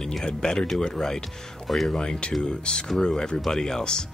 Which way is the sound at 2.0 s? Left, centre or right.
Left.